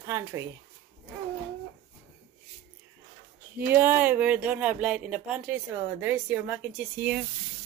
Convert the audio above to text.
Pantry. Yeah, we don't have light in the pantry, so there's your mac and cheese here.